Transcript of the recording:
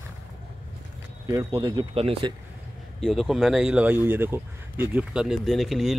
पेड़ पौधे गिफ्ट करने से, ये देखो मैंने ये लगाई हुई है, देखो ये गिफ्ट करने देने के लिए।